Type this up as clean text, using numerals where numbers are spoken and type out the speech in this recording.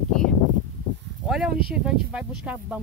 Aqui. Olha onde a gente vai buscar bambu.